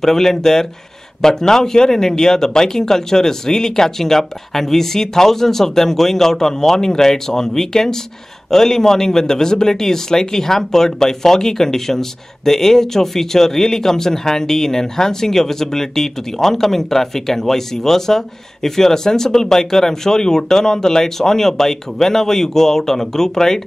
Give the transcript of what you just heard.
Prevalent there. But now here in India, the biking culture is really catching up and we see thousands of them going out on morning rides on weekends. Early morning, when the visibility is slightly hampered by foggy conditions, the AHO feature really comes in handy in enhancing your visibility to the oncoming traffic and vice versa. If you are a sensible biker, I'm sure you would turn on the lights on your bike whenever you go out on a group ride.